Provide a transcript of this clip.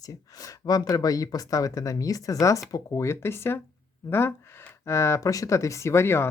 Вам треба її поставити на місце, заспокоїтися, да? Просчитати всі варіанти.